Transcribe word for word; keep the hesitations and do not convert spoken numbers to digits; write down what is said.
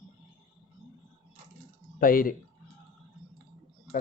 തൈര്.